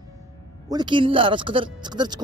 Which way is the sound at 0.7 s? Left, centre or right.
Centre.